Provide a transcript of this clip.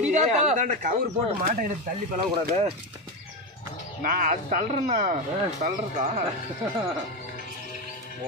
அந்தாண்ட கவர் போட்டு மாட்டை எனக்கு தள்ளி பழகக்கூடாது. நான் அது தள்ளுறேண்ணா, தள்ளுறதா?